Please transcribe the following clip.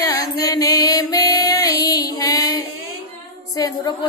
अंगने में आई है। सिंदूर।